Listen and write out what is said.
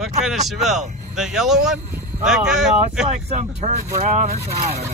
What kind of Chevelle? The yellow one? That guy? No, it's like some turd brown or something. I don't know.